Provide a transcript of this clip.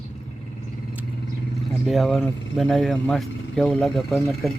આ બે હવાનું બનાવ્યું મસ્ત, કેવું લાગે કોમેન્ટ કરજો.